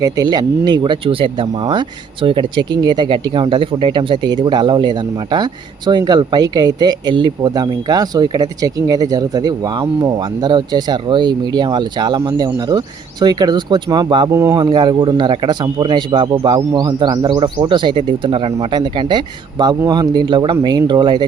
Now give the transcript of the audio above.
అయితే వెళ్ళి అన్నీ కూడా చూసేద్దాం మామ. సో ఇక్కడ చెకింగ్ అయితే గట్టిగా ఉంటుంది, ఫుడ్ ఐటమ్స్ అయితే ఏది కూడా అలౌ లేదనమాట. సో ఇంకా పైకి అయితే వెళ్ళిపోదాం ఇంకా. సో ఇక్కడైతే చెకింగ్ అయితే జరుగుతుంది. వామ్మో అందరూ వచ్చేసారు రోయ్, మీడియా వాళ్ళు చాలా మందే ఉన్నారు. సో ఇక్కడ చూసుకోవచ్చు మా బాబు మోహన్ గారు కూడా ఉన్నారు అక్కడ. సంపూర్ణేష్ బాబు, బాబు మోహన్తో అందరూ కూడా ఫొటోస్ అయితే దిగుతున్నారు అనమాట. ఎందుకంటే బాబు మోహన్ దీంట్లో కూడా మెయిన్ రోల్ అయితే